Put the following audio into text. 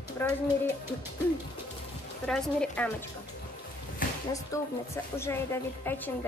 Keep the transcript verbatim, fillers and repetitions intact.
В розмірі, в розмірі емочка. Наступне це вже йде від ейч енд.